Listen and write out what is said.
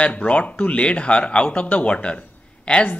Brought to lead her out of the water. As